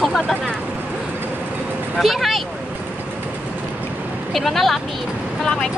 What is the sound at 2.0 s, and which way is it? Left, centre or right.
Speech, centre.